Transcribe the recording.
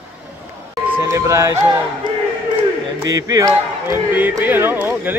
Celebration. MVP oh. MVP ano? Oh, galing.